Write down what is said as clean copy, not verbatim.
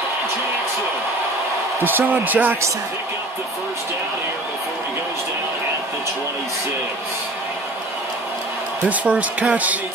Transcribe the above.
DeSean Jackson. Pick up the first down here before he goes down at the 26. His first catch.